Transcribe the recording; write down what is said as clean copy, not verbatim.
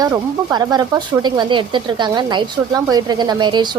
ரொம்ப பரபரப்பாக ஷூட்டிங் வந்து எடுத்துட்டு இருக்காங்க. நைட் ஷூட்லாம் போயிட்டு இருக்கு. இந்த மேரேஜ்.